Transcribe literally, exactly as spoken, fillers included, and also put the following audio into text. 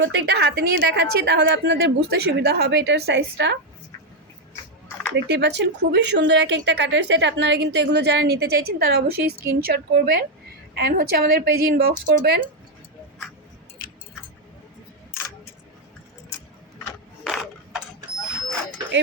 প্রত্যেকটা হাতে নিয়ে দেখাচ্ছি, তাহলে আপনাদের বুঝতে সুবিধা হবে এটার সাইজটা। দেখতেই পাচ্ছেন খুবই সুন্দর এক একটা কাটার সেট। আপনারা কিন্তু এগুলো যারা নিতে চাইছেন তারা অবশ্যই স্ক্রিনশট করবেন অ্যান্ড হচ্ছে আমাদের পেজ ইনবক্স করবেন।